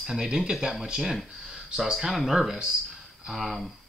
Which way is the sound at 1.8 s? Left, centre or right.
Centre.